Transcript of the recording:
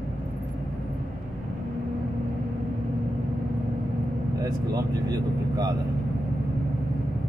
10 km de via duplicada.